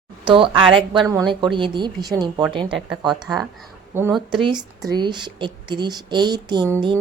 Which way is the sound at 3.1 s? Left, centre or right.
Centre.